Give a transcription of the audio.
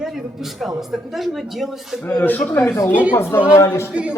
Выпускалось. Так куда же оно делось такое? Что-то на металлолом поздавали.